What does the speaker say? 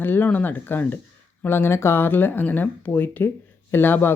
നല്ലോണം നടക്കാനുണ്ട്. നമ്മളങ്ങനെ കാറിൽ അങ്ങനെ പോയിട്ട് എല്ലാ ഭാഗവും.